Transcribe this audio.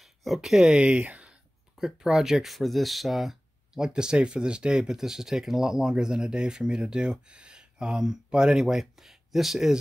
Okay, quick project for this, I'd like to say for this day, but this has taken a lot longer than a day for me to do. But anyway, this is